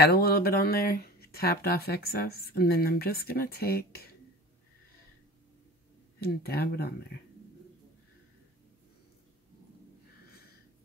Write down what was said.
Add a little bit on there, tapped off excess, and then I'm just gonna take and dab it on there.